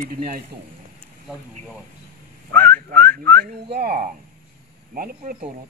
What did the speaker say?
Dunia itu. Laju dia, Mas. Terakhir-terakhir nyugang-nyugang. Mana pula turut.